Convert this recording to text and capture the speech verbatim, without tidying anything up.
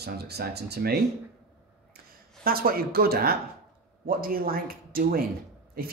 Sounds exciting to me. That's what you're good at. What do you like doing? If